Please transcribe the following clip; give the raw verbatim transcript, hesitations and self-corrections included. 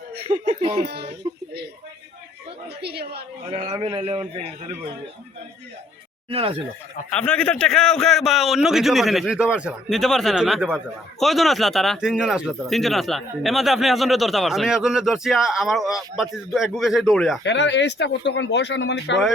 আমি নাইলে তিনজন আছিল। আপনার কি তার টাকা ওকা বা অন্য কিছু নিতে নিতে পারছে না। নিতে পারছে না না? নিতে পারছে না। কয়জন আসলা তারা? তিনজন আসলো তারা। তিনজন আসলা। এর মধ্যে আপনি একজনের ধরতে পারছেন? আমি একজনের ধরছি, আ- আমার বাতি এক গেছে দৌড়িয়া। এরার এজটা কতক্ষণ, বয়স আনুমানিক? বয়স।